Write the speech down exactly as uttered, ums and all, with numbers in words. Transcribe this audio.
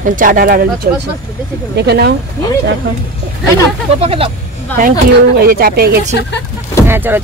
চা ঢালাঢালি চলছে, দেখে নাও। Thank you. এই যে চা পেয়ে গেছি। হ্যাঁ চলো।